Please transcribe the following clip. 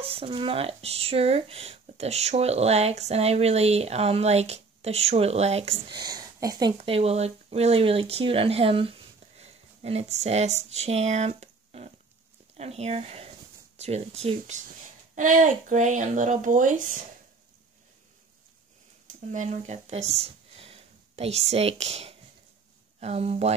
I'm not sure, with the short legs, and I really like the short legs. I think they will look really, really cute on him. And it says Champ down here. It's really cute. And I like gray on little boys. And then we got this basic white.